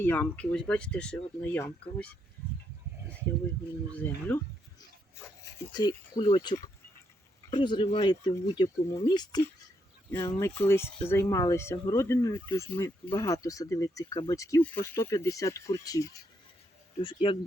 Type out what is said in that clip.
Ямки. Ось бачите, ще одна ямка. Ось зараз я вигорну землю. Цей кульочок розриваєте в будь-якому місці. Ми колись займалися городиною, тож ми багато садили цих кабачків по 150 курчів. Тож, як